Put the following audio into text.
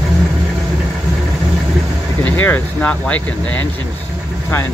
You can hear it's not liking the engine's trying